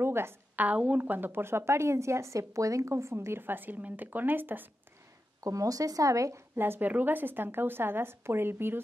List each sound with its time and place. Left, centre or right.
0.0 s a sound: right
0.6 s a woman's voice: right
5.4 s speech: right
6.5 s a woman's voice: right